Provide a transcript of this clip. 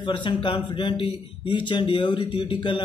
Percent confident each and every theoretical.